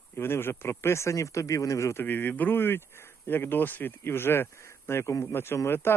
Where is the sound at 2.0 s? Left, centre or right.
Left.